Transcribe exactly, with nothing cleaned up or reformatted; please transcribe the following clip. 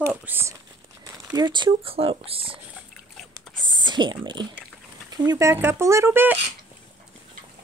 Close. You're too close. Sammy. Can you back up a little bit?